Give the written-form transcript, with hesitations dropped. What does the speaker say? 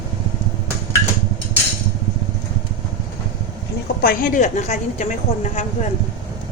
อันนี้ก็ปล่อยให้เดือดนะคะที่จะไม่คนนะคะเพื่อน